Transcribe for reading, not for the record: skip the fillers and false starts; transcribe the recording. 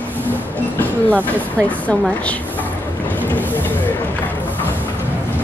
Love this place so much.